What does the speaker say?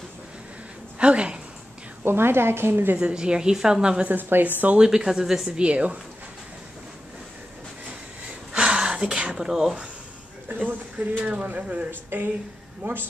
Okay. Well, my dad came and visited here. He fell in love with this place solely because of this view. The Capitol. It'll look prettier whenever there's more.